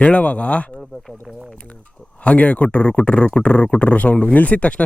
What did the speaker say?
ಹೇಳೋವಾಗ ಹೇಳಬೇಕಾದ್ರೆ ಅದು ಇತ್ತು. ಹಾಗೆ ಕುಟ್ರು ಕುಟ್ರು ಕುಟ್ರು ಕುಟ್ರು ಸೌಂಡು. ನಿಲ್ಸಿದ ತಕ್ಷಣ.